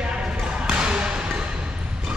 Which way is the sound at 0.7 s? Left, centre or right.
Right.